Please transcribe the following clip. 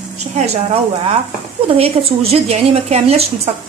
شي حاجة روعه ودغيا كتوجد، يعني ما كاملاش 5.